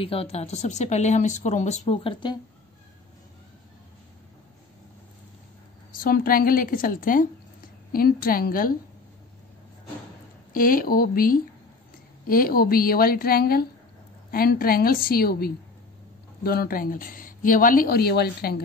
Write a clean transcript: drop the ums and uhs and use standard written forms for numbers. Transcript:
का होता है। तो सबसे पहले हम इसको रोम्बस प्रूव करते हैं। सो हम ट्रायंगल लेके चलते हैं। In triangle AOB, AOB ये वाली triangle and triangle COB, दोनों ट्रायंगल, ये वाली और ये वाली ट्रायंगल।